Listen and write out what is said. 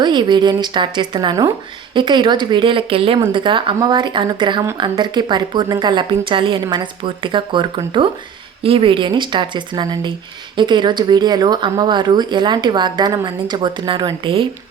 ఈ వీడియోని స్టార్ట్ చేస్తున్నాను. ఇక ఈరోజు వీడియోలోకి వెళ్ళే ముందుగా అమ్మవారి అనుగ్రహం అందరికీ పరిపూర్ణంగా లభించాలి అని మనస్ఫూర్తిగా కోరుకుంటూ ఈ వీడియోని స్టార్ట్ చేస్తున్నానండి. ఇక ఈరోజు వీడియోలో అమ్మవారు ఎలాంటి వాగ్దానం అందించబోతున్నారు అంటే,